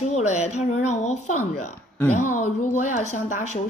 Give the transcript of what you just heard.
之后嘞，他说让我放着，然后如果要想打手。